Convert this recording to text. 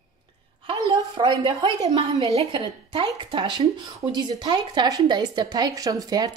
Hallo Freunde, heute machen wir leckere Teigtaschen und diese Teigtaschen, da ist der Teig schon fertig.